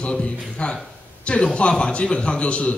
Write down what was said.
和平，你看这种画法基本上就是。